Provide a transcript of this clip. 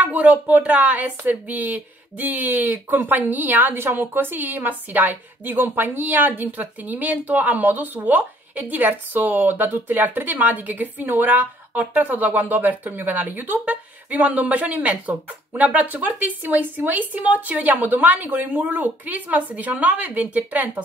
Auguro potrà esservi di compagnia, diciamo così, ma sì dai, di compagnia, di intrattenimento a modo suo e diverso da tutte le altre tematiche che finora ho trattato da quando ho aperto il mio canale YouTube. Vi mando un bacione immenso, un abbraccio fortissimo, issimo, issimo. Ci vediamo domani con il Mululu Christmas 19, 20:30.